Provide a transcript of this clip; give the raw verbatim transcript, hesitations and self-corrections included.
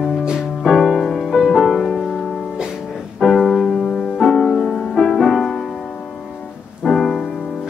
(no speech)